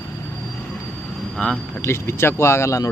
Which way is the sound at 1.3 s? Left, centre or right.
Centre.